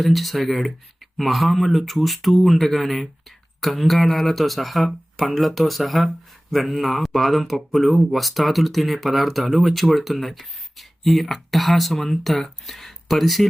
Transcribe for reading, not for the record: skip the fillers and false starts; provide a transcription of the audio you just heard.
విస్తరించసాగాడు. మహామల్లు చూస్తూ ఉండగానే గంగాళాలతో సహా పండ్లతో సహా వెన్న, బాదం పప్పులు, వస్తాదులు తినే పదార్థాలు వచ్చిపడుతున్నాయి. ఈ అట్టహాసమంతా.